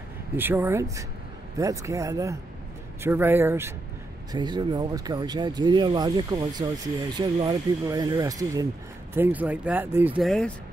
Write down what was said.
Insurance, Vets Canada, Surveyors, Association of Nova Scotia, Genealogical Association. A lot of people are interested in things like that these days.